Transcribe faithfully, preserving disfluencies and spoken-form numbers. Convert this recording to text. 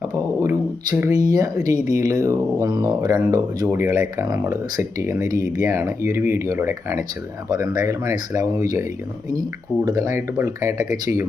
അപ്പോൾ ഒരു ചെറിയ രീതിയിൽ ഒന്നോ രണ്ടോ ജോഡികളെയൊക്കെ നമ്മൾ സെറ്റ് ചെയ്യുന്ന രീതിയാണ് ഈ ഒരു വീഡിയോയിലൂടെ കാണിച്ചത്. അപ്പോൾ അതെന്തായാലും മനസ്സിലാവുമെന്ന് വിചാരിക്കുന്നു. ഇനി കൂടുതലായിട്ട് ബൾക്കായിട്ടൊക്കെ ചെയ്യും.